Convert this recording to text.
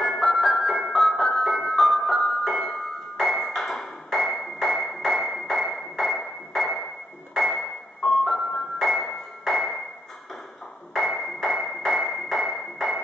(no speech)